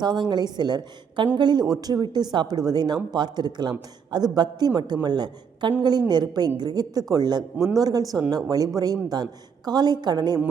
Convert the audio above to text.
பிரசாதங்களை சிலர் கண்களில் ஒற்றுவிட்டு சாப்பிடுவதை நாம் பார்த்திருக்கலாம். அது பக்தி மட்டுமல்ல, கண்களின் நெருப்பை கிரகித்து கொள்ள முன்னோர்கள் சொன்ன வழிமுறையும் தான். காலை கடனை.